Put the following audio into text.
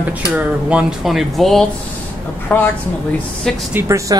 Temperature 120 volts, approximately 60%